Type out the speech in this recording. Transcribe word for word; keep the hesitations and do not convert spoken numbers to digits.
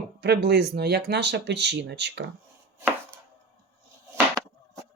Приблизно, як наша печіночка.